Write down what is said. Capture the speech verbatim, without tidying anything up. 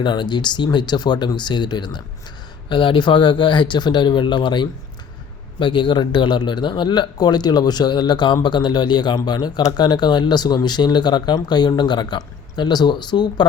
ബ്രീഡാണ്. ജിപ്സിയും H എഫുമായിട്ട് mix ചെയ്തിട്ട് വരുന്നത്. അത് അടിഭാഗമൊക്കെ എച്ച് എഫിന്റെ ഒരു വെള്ള മറയും ബാക്കിയൊക്കെ റെഡ് കളറിൽ വരുന്ന നല്ല ക്വാളിറ്റിയുള്ള പശു. നല്ല കാമ്പൊക്കെ നല്ല വലിയ കാമ്പാണ്. കറക്കാനൊക്കെ നല്ല സുഖം. മെഷീനിൽ കറക്കാം, കൈ കൊണ്ടും കറക്കാം. നല്ല സുഖം, സൂപ്പർ.